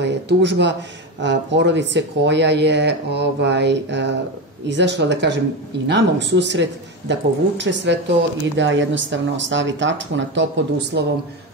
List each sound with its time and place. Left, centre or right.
0.0 s speech: right